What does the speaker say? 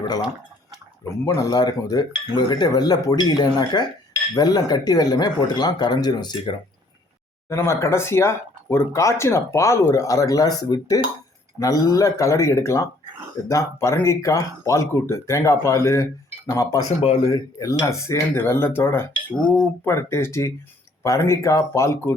விடலாம். ரொம்ப நல்லா இருக்கும் இது. உங்கள்கிட்ட வெள்ளை பொடி இல்லைன்னாக்கா வெல்லம் கட்டி வெல்லமே போட்டுக்கலாம், கரைஞ்சிரும் சீக்கிரம். நம்ம கடைசியாக ஒரு காய்ச்சின பால் ஒரு அரை கிளாஸ் விட்டு நல்லா கலரி எடுக்கலாம். இதுதான் பரங்கிக்காய் பால் கூட்டு. தேங்காய் பால், நம்ம பசும்பால் எல்லாம் சேர்ந்து வெல்லத்தோட சூப்பர் டேஸ்டி பரங்கிக்காய் பால் கூட்டு.